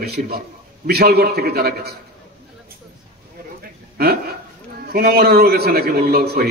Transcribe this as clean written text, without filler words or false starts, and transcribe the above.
বেশিরভাগ বিশালগড় থেকে যারা গেছে, হ্যাঁ, সোনামুড়ারও গেছে নাকি বললো।